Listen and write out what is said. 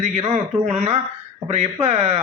எந்திரிக்கணும், தூங்கணும்னா அப்புறம் எப்போ?